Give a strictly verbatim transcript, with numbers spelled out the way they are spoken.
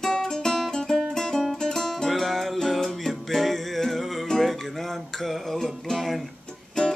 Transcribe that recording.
Well, I love you, baby, reckon I'm colorblind.